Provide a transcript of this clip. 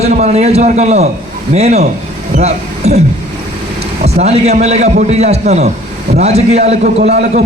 మన నియోజకవర్గంలో నేను స్థానిక ఎమ్మెల్యేగా పోటీ చేస్తున్నాను. రాజకీయాలకు కులాలకు.